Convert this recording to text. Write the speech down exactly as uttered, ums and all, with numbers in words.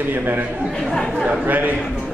Give me a minute. Got ready.